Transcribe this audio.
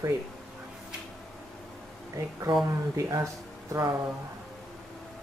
Fate. Acrom the Astral.